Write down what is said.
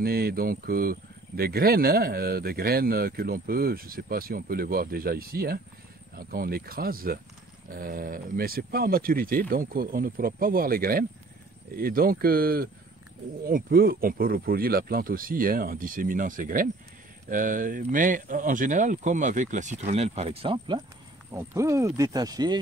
Donc des graines, hein, des graines que l'on peut, je ne sais pas si on peut les voir déjà ici, hein, quand on écrase, mais c'est pas en maturité, donc on ne pourra pas voir les graines. Et donc on peut reproduire la plante aussi, hein, en disséminant ces graines. Mais en général, comme avec la citronnelle par exemple, hein, on peut détacher.